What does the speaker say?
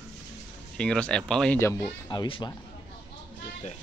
King Rose Apple ini jambu awis, Pak.